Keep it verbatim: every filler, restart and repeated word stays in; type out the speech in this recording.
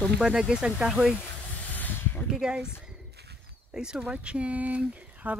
Tumba na guys ang kahoy. Okay guys. Thanks for watching. Have